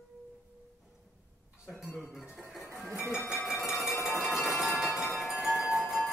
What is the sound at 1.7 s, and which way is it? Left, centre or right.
Music, centre.